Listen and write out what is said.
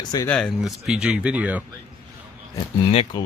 Say that in this PG video. Nickel.